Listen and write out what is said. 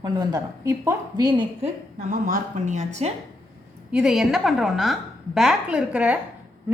கொண்டு வந்துடுறோம். இப்போ we neck நம்ம மார்க் பண்ணியாச்சு. இதை என்ன பண்ணுறோன்னா பேக்கில் இருக்கிற